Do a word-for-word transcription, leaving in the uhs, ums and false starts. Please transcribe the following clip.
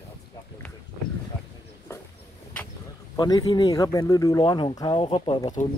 ตอนนี้ที่นี่เขาเป็นฤดูร้อนของเขาเขาเปิดประทุน